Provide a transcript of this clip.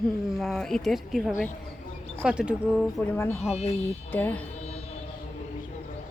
ইটের, কিভাবে কতটুকু পরিমাণ হবে ইটটা।